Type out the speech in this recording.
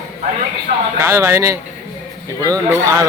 కాదు వదినే, ఇప్పుడు నువ్వు.